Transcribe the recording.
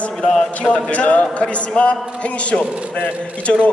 기왕자 카리스마 행쇼. 네, 이쪽으로.